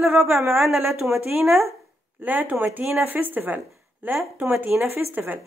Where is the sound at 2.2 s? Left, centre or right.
Right.